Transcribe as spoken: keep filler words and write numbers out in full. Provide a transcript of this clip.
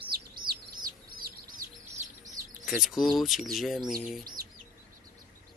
كتكوتي الجميل.